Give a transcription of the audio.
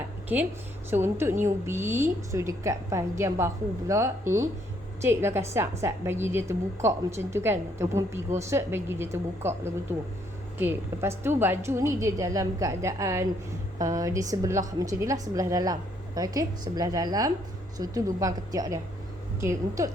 Okey. So untuk newbie, so dekat bahagian bahu pula ni, ceklah kasar sat bagi dia terbuka macam tu kan, ataupun pi gosok bagi dia terbuka lagu tu. Okey, lepas tu baju ni dia dalam keadaan di sebelah macam ni lah, sebelah dalam. Okey, sebelah dalam. So tu lubang ketiak dia. Okey, untuk